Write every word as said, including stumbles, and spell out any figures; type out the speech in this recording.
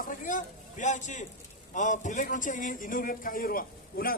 Biachi flag ronche inaugurate ka irwa una.